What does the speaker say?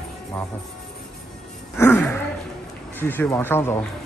麻烦。继续往上走。